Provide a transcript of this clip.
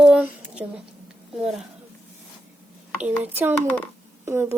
Цьому. І на цьому ми.